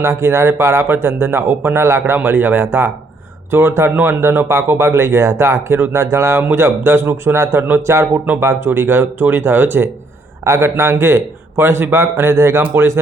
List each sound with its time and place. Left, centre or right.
0.0 s speech: right
2.1 s speech: right
10.4 s speech: right